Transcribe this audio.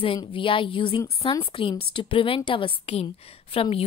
We are using sunscreens to prevent our skin from